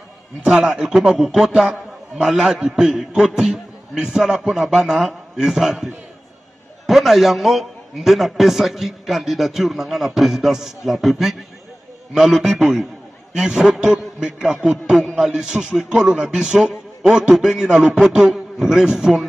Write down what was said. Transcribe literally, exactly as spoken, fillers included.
Nzala ekoma kokota, maladi mpe ekoti, misala mpo na bana eza te. Mpo na yango nde napesaki candidature na ngai na présidence de la République. Nalobi boye, il faut tomeka kotonga lisusu ekolo na biso oyo tobengi na lopoto refondation.